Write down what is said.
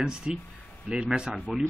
Density اللي هي ال mass على ال volume.